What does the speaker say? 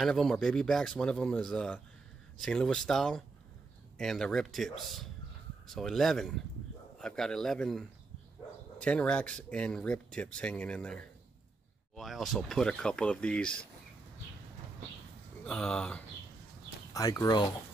Nine of them are baby backs. One of them is St. Louis style, and the rip tips. So 11. I've got 11, 10 racks and rip tips hanging in there. Well, I also put a couple of these iGrow.